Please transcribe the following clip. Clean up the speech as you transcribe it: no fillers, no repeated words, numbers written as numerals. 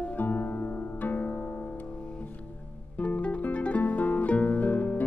(no speech)